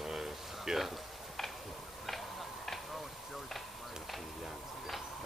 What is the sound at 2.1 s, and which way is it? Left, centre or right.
Tick-tock, centre.